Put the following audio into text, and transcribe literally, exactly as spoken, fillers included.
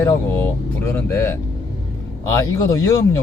라고 부르는데, 아, 이것도 영업용.